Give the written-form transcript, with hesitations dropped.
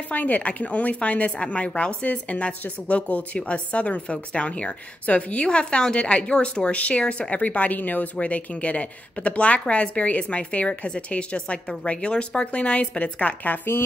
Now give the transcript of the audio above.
Find it. I can only find this at my Rouse's, and that's just local to us southern folks down here. So if you have found it at your store, share so everybody knows where they can get it. But the black raspberry is my favorite because it tastes just like the regular sparkling ice, but it's got caffeine.